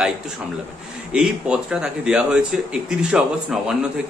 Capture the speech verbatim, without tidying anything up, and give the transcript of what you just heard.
দায়িত্ব সামলাবে। এই পদটা তাকে দেওয়া হয়েছে একত্রিশে অগস্ট নবান্ন থেকে।